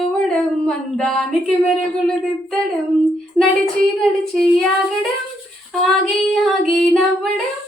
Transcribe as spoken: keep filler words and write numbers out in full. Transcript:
అందానికి మెరుగులు దిద్దడం, నడిచి నడిచి ఆగడం, ఆగి ఆగి నవ్వడం.